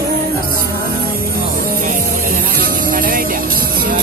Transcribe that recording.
කඩ හිටියා.